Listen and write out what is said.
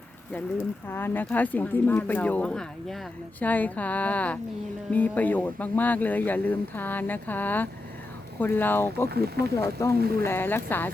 อย่าลืมทานนะคะ สิ่งที่มีประโยชน์ หายากนะคะ ใช่ค่ะ ไม่ค่อยมีเลย มีประโยชน์มาก ๆ เลย อย่าลืมทานนะคะ คนเราก็คือพวกเราต้องดูแลรักษา